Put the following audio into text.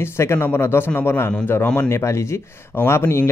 Second नम्बरमा, दोस्रो नम्बरमा हुनुहुन्छ रमन नेपालीजी, उहाँ पनि।